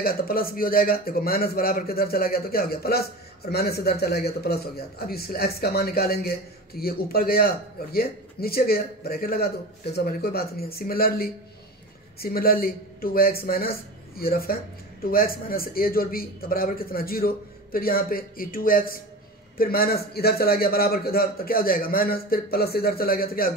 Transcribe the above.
तो प्लस भी हो जाएगा। देखो माइनस बराबर किधर चला गया तो क्या हो गया प्लस, और माइनस इधर चला गया तो प्लस हो गया। तो अब इस x का मान निकालेंगे तो ये ऊपर गया और ये नीचे गया, ब्रैकेट लगा दो, टेंशन वाली कोई बात नहीं है। Similarly 2x minus ये रफ है, 2x minus ए जोड़ बी तो बराबर कितना 0, फिर यहाँ पे ये 2x फिर माइनस इधर चला गया बराबर किधर तो क्या हो जाएगा माइनस, फिर प्लस इधर चला गया तो क्या हो गया।